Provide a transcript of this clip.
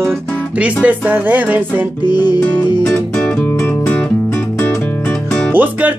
Tristeza deben sentir. Oscar.